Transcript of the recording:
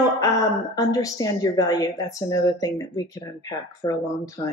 Understand your value. That's another thing that we could unpack for a long time.